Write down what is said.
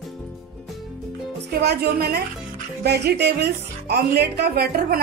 उसके बाद जो मैंने वेजिटेबल्स ऑमलेट का बैटर बना।